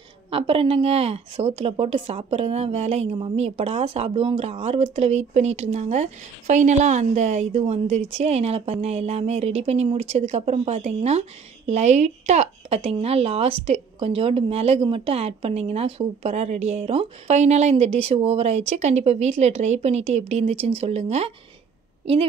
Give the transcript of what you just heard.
அப்புறம் என்னங்க, சோற்றுல போட்டு சாப்பிட்றது தான் வேலை. எங்கள் மம்மி எப்படா சாப்பிடுவோங்கிற ஆர்வத்தில் வெயிட் பண்ணிகிட்டு இருந்தாங்க. ஃபைனலாக அந்த இது வந்துருச்சு. அதனால் பார்த்தீங்கன்னா எல்லாமே ரெடி பண்ணி முடித்ததுக்கப்புறம் பார்த்தீங்கன்னா லைட்டாக பார்த்தீங்கன்னா லாஸ்ட்டு கொஞ்சோண்டு மிளகு மட்டும் ஆட் பண்ணிங்கன்னா சூப்பராக ரெடி ஆயிரும். ஃபைனலாக இந்த டிஷ்ஷு ஓவர் ஆயிடுச்சு. கண்டிப்பாக வீட்டில் ட்ரை பண்ணிவிட்டு எப்படி இருந்துச்சுன்னு சொல்லுங்கள். இந்த